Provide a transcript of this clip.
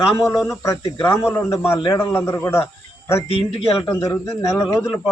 గ్రామంలోనూ ప్రతి గ్రామంలో ఉండే మా లీడర్లందరూ కూడా ప్రతి ఇంటికి వెళ్ళటం జరుగుతుంది. నెల రోజుల పాటు.